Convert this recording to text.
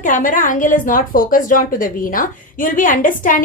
Camera angle is not focused onto the veena, you'll be understanding.